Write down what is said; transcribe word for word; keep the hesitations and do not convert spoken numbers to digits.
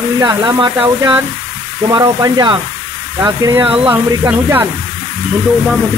Alhamdulillah, lama tak hujan, kemarau panjang. Dan akhirnya Allah memberikan hujan untuk umat muslim.